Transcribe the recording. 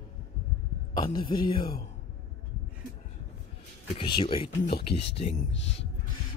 On the video. Because you ate Milky Stings.